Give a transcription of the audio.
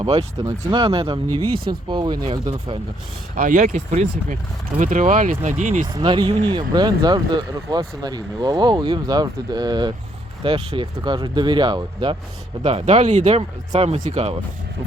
Бачите, ну ціна не там не 8,5, як Донфенга, а якість, в принципі, витривалість, надійність на рівні, бренд завжди рахувався на рівні. Ловол їм завжди теж, як то кажуть, довіряли. Да? Да. Далі йдемо, саме цікаве.